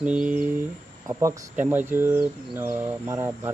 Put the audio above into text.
અપક્ષ તેમજ મારા.